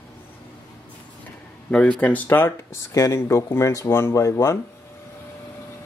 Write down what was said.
Now you can start scanning documents one by one.